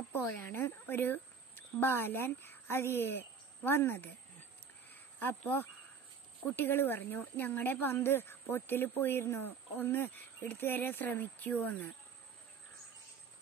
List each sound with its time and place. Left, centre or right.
0.3 s speech: left
5.2 s speech: left
9.8 s speech: left